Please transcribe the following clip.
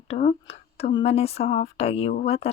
ತುಂಬಾ ಸಾಫ್ಟಾಗಿ ಹೂವು ಥರ.